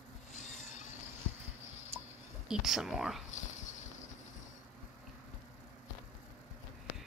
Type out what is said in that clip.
Eat some more.